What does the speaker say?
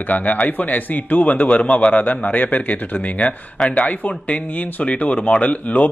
இருக்காங்க. IPhone SE 2 வந்து வருமா வராதான்னு நிறைய பேர் கேட்டுட்டு இருந்தீங்க. அண்ட் ஐபோன் 10eன்னு சொல்லிட்டு ஒரு மாடல் லோ.